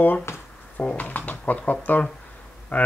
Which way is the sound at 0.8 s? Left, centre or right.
Left.